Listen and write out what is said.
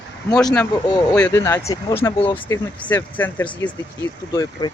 Можна ой, 11, можна було встигнути все в центр з'їздити і туди пройти.